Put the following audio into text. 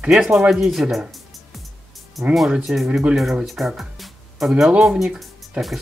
Кресло водителя вы можете регулировать как подголовник, так и